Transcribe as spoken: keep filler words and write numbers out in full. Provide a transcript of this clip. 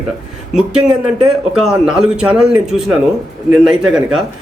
ముఖ్యంగా ఏంటంటే ఒక నాలుగు ఛానళ్ళు నేను చూసినాను నిన్నైతే కనుక.